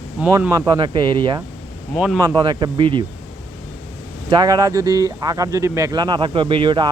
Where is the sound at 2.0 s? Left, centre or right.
Centre.